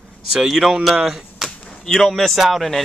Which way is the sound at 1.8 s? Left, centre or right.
Centre.